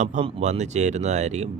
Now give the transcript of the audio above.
ലാഭം വന്നു ചേരുന്നതായിരിക്കും.